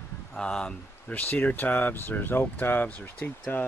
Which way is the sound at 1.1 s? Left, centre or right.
Left.